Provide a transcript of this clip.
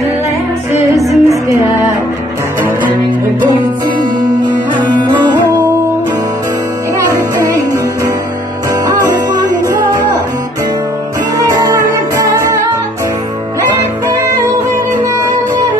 Lashes in the sky. The boy could sing, I know everything. Always wanted more. He made a. Black velvet.